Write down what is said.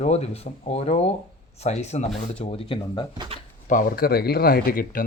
ഓരോ ദിവസം ഓരോ സൈസ് നമ്മളോട് ചോദിക്കുന്നുണ്ട്. അപ്പോൾ അവർക്ക് റെഗുലറായിട്ട് കിട്ടുന്ന.